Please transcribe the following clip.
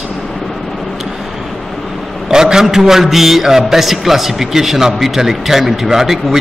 Come toward the basic classification of beta-lactam antibiotic.